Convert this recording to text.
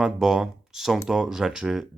Bo są to rzeczy.